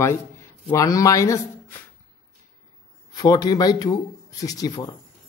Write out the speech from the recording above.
By 1 minus 14 by 264.